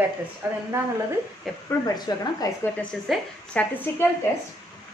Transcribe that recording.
Test അതെന്താണെന്നുള്ളത് എപ്പോഴും പഠിച്ചു വെക്കണം. Chi square test is a statistical test.